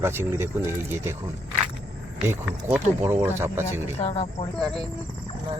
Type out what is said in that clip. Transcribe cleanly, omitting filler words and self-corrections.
চিংড়ি দেখুন, এই যে দেখুন, দেখুন কত বড় বড় চাপড়া চিংড়ি।